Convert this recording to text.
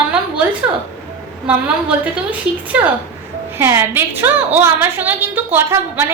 মাম্মাম বলছো? মাম্মাম বলতে তুমি শিখছো? হ্যাঁ, দেখছো ও আমার সঙ্গে কিন্তু কথা মানে।